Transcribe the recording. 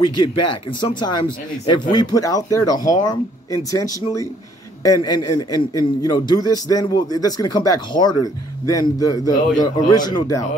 We get back. And sometimes if we put out there to harm intentionally and you know, do this, then that's going to come back harder than the original doubt.